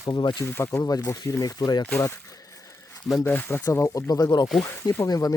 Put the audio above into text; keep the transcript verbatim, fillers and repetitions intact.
Pakowywać i wypakowywać, bo w firmie, której akurat będę pracował od nowego roku. Nie powiem Wam.